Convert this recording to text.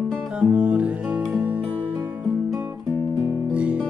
Amore.